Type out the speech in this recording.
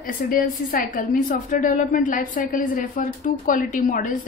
SDLC cycle means software development life cycle is referred to quality models.